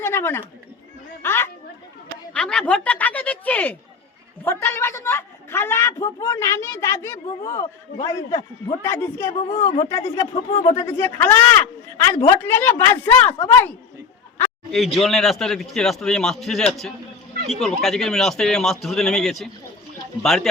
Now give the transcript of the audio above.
জানাবো না। হ্যাঁ? আমরা ভোটটা কাকে দিচ্ছি? ভোটটা নেবার জন্য খালা, ফুপু, নানি, দাদি, বুবু, ভোটটা দিসকে বুবু, ভোটটা দিসকে ফুপু, ভোটটা দিসকে খালা। আর ভোট নিলে বাদশা সবাই। এই জল নিয়ে রাস্তাটা দেখছি, রাস্তা দিয়ে মাছ ফেসে যাচ্ছে। কি করবো? কাজে কাজে আমি রাস্তায় দিয়ে মাছ ধরতে নেমে গেছি বাড়িতে।